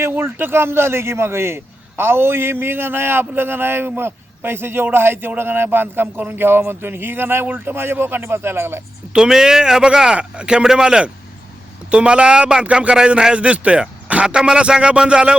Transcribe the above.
हे उलट काम झाले की मग हे. अहो, हे मी का नाही आपलं का नाही पैसे जेवढं आहे तेवढं का नाही बांधकाम करून घ्यावा म्हणतो आणि ही का नाही उलट माझ्या बोकांनी बसायला लागलाय. तुम्ही हे बघा खेंबडे मालक, तुम्हाला बांधकाम करायचं नाही असं दिसतंय. आता मला सांगा, बंद झालं.